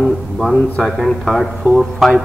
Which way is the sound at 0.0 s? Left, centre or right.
Centre.